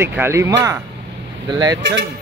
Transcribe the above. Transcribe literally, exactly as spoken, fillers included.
tiga puluh lima The Legend.